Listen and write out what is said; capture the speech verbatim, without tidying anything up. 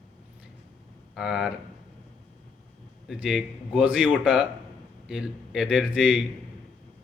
আর যে গজি ওটা, এদের যেই।